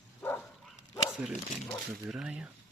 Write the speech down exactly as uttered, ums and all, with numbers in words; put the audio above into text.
Середину забираю.